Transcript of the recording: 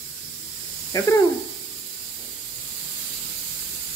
എത്ര?